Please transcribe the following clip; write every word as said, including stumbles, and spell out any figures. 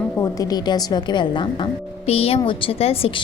పూర్తి డీటెయిల్స్లోకి వెళ్దాం. పిఎం ఉచిత శిక్ష.